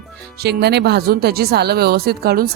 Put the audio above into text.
शेंगदाणे भाजून त्याची सालं व्यवस्थित काढून.